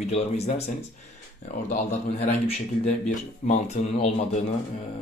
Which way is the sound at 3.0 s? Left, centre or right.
Left.